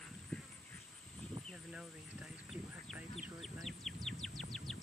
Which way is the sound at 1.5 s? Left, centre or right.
Centre.